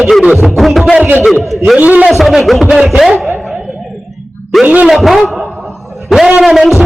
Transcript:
JDS, ಗುಂಪುಗಾರಿಕೆ JDS. ಎಲ್ಲಿಲ್ಲ ಸ್ವಾಮಿ ಗುಂಪುಗಾರಿಕೆ? ಎಲ್ಲಿಲ್ಲಪ್ಪ? ಏನಾರ ಮನುಷ್ಯ.